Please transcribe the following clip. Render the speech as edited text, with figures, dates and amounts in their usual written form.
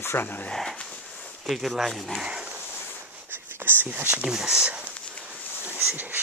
Front over there. Get good light in there. See if you can see that shit. Give me this. Let me see this.